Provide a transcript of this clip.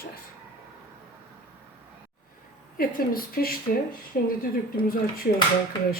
Etimiz pişti. Şimdi düdüklümüzü açıyoruz arkadaşlar.